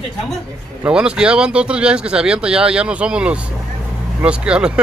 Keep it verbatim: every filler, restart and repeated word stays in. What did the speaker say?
Lo bueno es que ya van dos, tres viajes que se avientan, ya, ya no somos los, los que...